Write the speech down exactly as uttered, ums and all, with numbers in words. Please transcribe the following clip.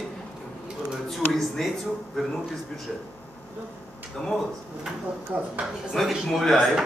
Цю різницю вернути з бюджету. Домовились? Ми відмовляємо.